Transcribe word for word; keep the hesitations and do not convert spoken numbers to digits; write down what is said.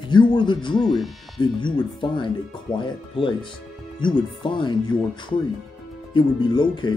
You were the druid, then you would find a quiet place. You would find your tree. It would be located.